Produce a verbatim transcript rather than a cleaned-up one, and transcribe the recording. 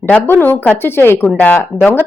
డబ్బును ఖర్చు చేయకుండా దొంగ.